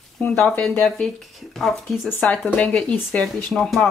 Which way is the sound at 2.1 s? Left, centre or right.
Centre.